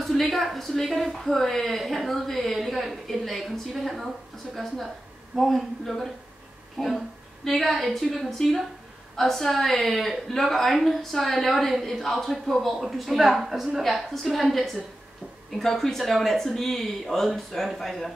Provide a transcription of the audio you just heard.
Hvis du lægger det på hernede, lægger et lag concealer hernede, og så gør sådan der. Hvorhen? Lukker det. Hvorhen? Lægger et tykt lag concealer, og så lukker øjnene, så laver det et aftryk på, hvor du skal Sådan der. Er det sådan der? Ja, så skal du have den dertil. En cut crease, så laver man altid lige øjet lidt større, end det faktisk er.